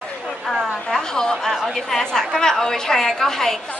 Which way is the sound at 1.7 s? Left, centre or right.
Centre.